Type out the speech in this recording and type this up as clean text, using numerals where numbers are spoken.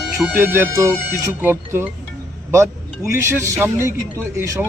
ছুটে যেত, কিছু করত, বাট পুলিশের সামনেই কিন্তু এই সমস্ত।